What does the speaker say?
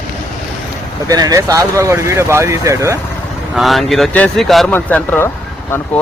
ఓకేనండి, సాహస్ కూడా వీడియో బాగా తీశాడు. ఇది వచ్చేసి కార్మన్ సెంటర్. మనకు.